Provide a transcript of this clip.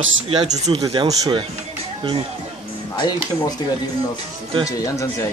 Бас яаж үзүүлвэл ямар шүү вэ? Ер нь Аян гэх юм бол тэгээд ер нь бол хэмжээ янз янзын.